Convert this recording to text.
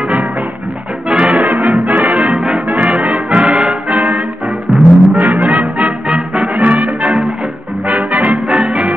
(no speech)